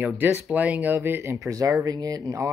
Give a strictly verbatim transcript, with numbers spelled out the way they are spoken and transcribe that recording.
You know, displaying of it and preserving it and